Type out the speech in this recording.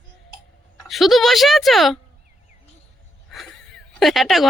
শুধু বসে আছো? একটা।